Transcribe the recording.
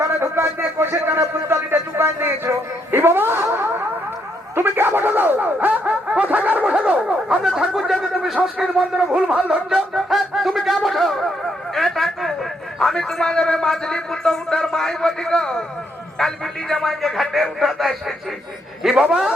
ঢুকাই দিয়ে কষে কানে পুত্তালিতে ঢুকাই দিয়েছো। এই বাবা, তুমি কে বসে দাও? হ্যাঁ, কোথাকার বসে দাও? আমরা ঠাকুর যাকে তুমি সংস্কৃত মন্ত্র ভুল ভাল ধরছো। হ্যাঁ, তুমি কে বসো? এ ঠাকুর, আমি তোমাদের মাছলি পুতো উঠার মাই বটি গো। কাল বিটি জামাইকে ঘাটে উঠাতে এসেছি। এই বাবা।